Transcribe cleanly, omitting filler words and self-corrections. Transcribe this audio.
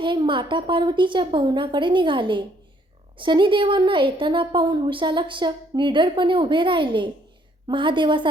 हे माता पार्वतीच्या भवनाकडे निघाले. शनिदेवांना येताना पाहून विशालाक्ष निडरपणे उभे राहिले. महादेवासारखे.